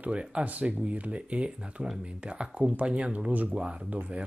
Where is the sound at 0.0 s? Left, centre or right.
Right.